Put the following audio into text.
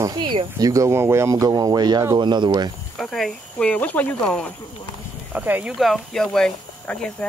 Here. You go one way, I'm gonna go one way. Y'all go another way. Okay. Well, which way you going? Okay, you go your way. I guess.